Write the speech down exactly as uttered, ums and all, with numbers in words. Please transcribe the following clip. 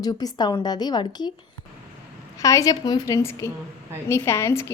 చూపిస్తూ ఉండాది వాడికి. హాయ్ చెప్పు మీ ఫ్రెండ్స్కి, నీ ఫ్యాన్స్కి.